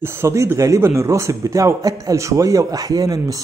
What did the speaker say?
الصديد غالبا الراسب بتاعه أتقل شوية وأحيانا مش.